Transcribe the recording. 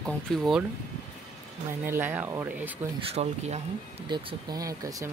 Comfy board मैंने लाया और इसको इंस्टॉल किया हूँ। देख सकते हैं कैसे।